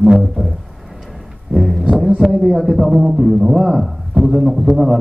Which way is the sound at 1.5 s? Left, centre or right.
Centre.